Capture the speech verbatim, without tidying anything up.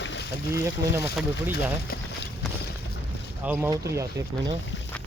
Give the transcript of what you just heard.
હજી એક મહિનામાં ખબર પડી જશે, આવમાં ઉતરી આવશે એક મહિનો.